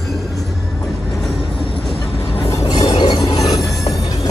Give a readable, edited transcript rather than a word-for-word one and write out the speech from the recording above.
(no speech)